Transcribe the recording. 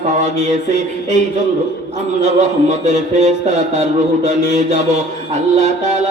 পাওয়া গিয়েছে, এই জন্য আমরা রহমতের ফেরেশতারা তার রূহটা নিয়ে যাব। আল্লাহ তাআলা।